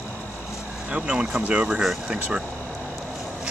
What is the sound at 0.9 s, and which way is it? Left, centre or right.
Speech, right.